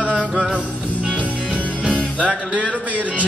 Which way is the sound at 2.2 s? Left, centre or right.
Right.